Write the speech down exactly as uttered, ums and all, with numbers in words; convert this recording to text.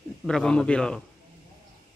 Berapa mobil?